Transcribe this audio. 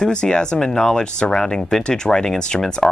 Enthusiasm and knowledge surrounding vintage writing instruments are